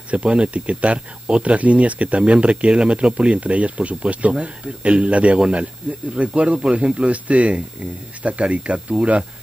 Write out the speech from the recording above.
Se puedan etiquetar otras líneas que también requiere la metrópoli, entre ellas, por supuesto, la diagonal. Recuerdo, por ejemplo, esta caricatura.